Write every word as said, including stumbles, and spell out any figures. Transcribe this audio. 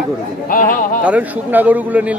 গরুগুলো, কারণ শুকনা গরুগুলো নিলে।